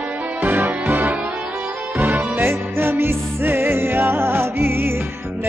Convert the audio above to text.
Neka mi se javi.